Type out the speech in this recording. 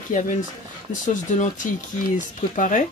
Il y avait une sauce de lentilles qui se préparait.